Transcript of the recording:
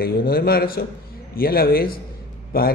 31 de marzo y a la vez para